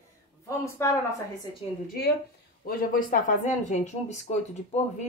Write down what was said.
Vamos para a nossa receitinha do dia. Hoje eu vou estar fazendo, gente, um biscoito de polvilho.